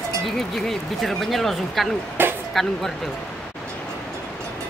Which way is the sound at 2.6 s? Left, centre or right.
Centre.